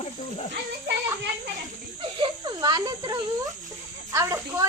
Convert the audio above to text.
માને તો રમવું આપણે કોઈ.